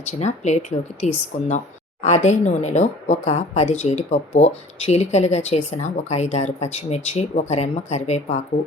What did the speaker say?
ప్లేట్లోకి తీసుకుందాం. అదే నూనెలో ఒక 10 జీడిపప్పు, చీలికలుగా చేసిన ఒక 5-6 పచ్చిమిర్చి, ఒక రెమ్మ కరివేపాకు.